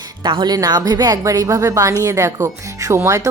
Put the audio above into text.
তাহলে না ভেবে একবার এইভাবে বানিয়ে দেখো। সময় তো।